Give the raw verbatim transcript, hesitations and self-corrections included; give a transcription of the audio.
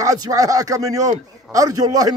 عادش معاها كم من يوم. أرجو الله.